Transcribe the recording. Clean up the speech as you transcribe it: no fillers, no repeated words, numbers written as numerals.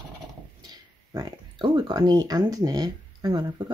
Right. Oh, we've got an E and an A. Hang on, I forgot.